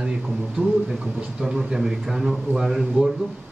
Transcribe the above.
Nadie como tú, del compositor norteamericano Warren Gordo.